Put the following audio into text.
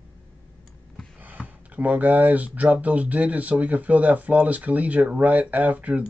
Come on, guys. Drop those digits so we can fill that flawless collegiate right after